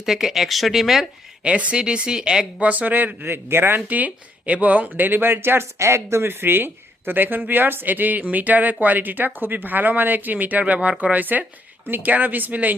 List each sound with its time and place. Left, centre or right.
0.0 s speech: centre
1.5 s speech: right
2.6 s speech: right
3.2 s speech: right
3.8 s speech: right
6.2 s speech: right
10.3 s speech: right